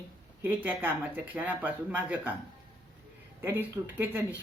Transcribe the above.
हे त्या कामाचं क्षणापासून माझं काम. त्यांनी सुटकेचा.